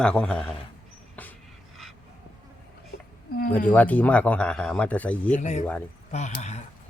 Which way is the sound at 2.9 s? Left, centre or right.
Left.